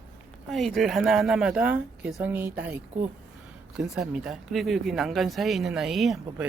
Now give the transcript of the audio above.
아이들 하나하나마다 개성이 다 있고 근사합니다. 그리고 여기 난간 사이에 있는 아이 한번.